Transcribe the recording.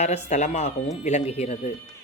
ஸ்தலமாகவும் விளங்குகிறது.